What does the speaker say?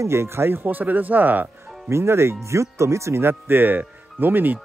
言解放されてさ、みんなでギュッと密になって飲みに行っ